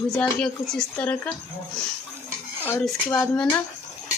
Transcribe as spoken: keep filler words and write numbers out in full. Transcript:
भुजा गया कुछ इस तरह का। और इसके बाद में ना।